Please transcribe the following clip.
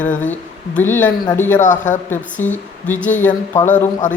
Villain நடிகராக Pepsi Vijayan பலரும்.